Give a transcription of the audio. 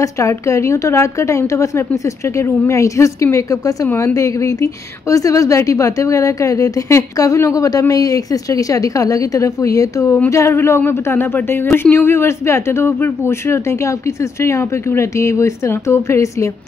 Start कर रही हूँ। तो रात का टाइम था, बस मैं अपनी सिस्टर के रूम में आई थी, उसकी मेकअप का सामान देख रही थी और उससे बस बैठी बातें वगैरह कर रहे थे। काफ़ी लोगों को पता है मेरी एक सिस्टर की शादी खाला की तरफ हुई है, तो मुझे हर व्लॉग में बताना पड़ता है। कुछ न्यू व्यूवर्स भी आते हैं तो वो फिर पूछ रहे होते हैं कि आपकी सिस्टर यहाँ पे क्यों रहती है वो इस तरह, तो फिर इसलिए।